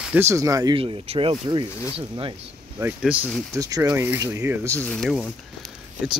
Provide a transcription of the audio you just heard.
This is not usually a trail through here. This is nice. Like, this trail ain't usually here. This is a new one. It's